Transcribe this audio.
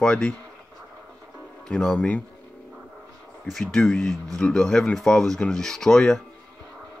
You know what I mean? If you do, the Heavenly Father is going to destroy you.